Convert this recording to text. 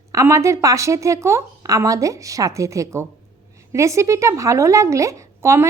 আমাদের পাশে থেকো, আমাদের সাথে থেকো। রেসিপিটা ভালো লাগলে কমেন্ট।